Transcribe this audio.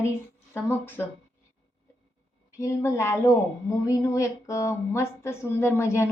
સમક્ષ ફિલ્મ લાલો મૂવીનું એક મસ્ત સુંદર મજાનું.